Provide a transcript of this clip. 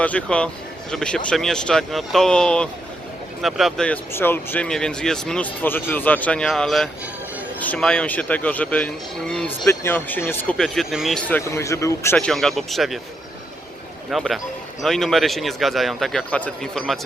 Warzycho, żeby się przemieszczać, no to naprawdę jest przeolbrzymie, więc jest mnóstwo rzeczy do zobaczenia, ale trzymają się tego, żeby zbytnio się nie skupiać w jednym miejscu, jak to mówić, żeby był przeciąg albo przewiew. Dobra, no i numery się nie zgadzają, tak jak facet w informacji.